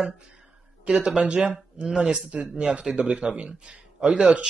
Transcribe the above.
Kiedy to będzie? No niestety nie mam tutaj dobrych nowin. O ile